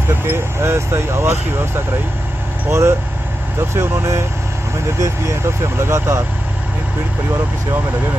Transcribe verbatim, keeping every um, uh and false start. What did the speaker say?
करके अस्थायी आवास की व्यवस्था कराई और जब से उन्होंने हमें निर्देश दिए हैं तब से हम लगातार इन पीड़ित परिवारों की सेवा में लगे हुए।